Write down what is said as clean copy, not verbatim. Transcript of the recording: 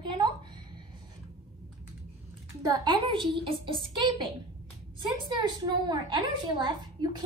Panel, the energy is escaping. Since there's no more energy left, you